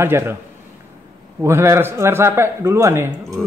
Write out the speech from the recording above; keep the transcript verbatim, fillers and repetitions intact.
Ajar tuh. Wah, ler, ler sampai duluan nih.